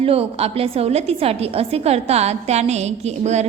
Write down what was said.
लोक आपल्या सवलतीसाठी असे करतात. त्याने.